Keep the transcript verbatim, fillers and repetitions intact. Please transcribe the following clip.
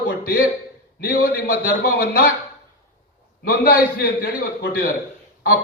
ಕೊಟ್ಟು ನೀವು ನಿಮ್ಮ ಧರ್ಮವನ್ನ ನೋಂದಾಯಿಸಿ ಅಂತೇಳಿ ಇವತ್ತು ಕೊಟ್ಟಿದ್ದಾರೆ. ಆ.